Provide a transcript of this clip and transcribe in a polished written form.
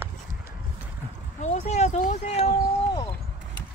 더 오세요, 더 오세요.